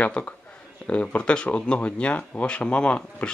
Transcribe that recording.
Про те, що одного дня ваша мама прийшла.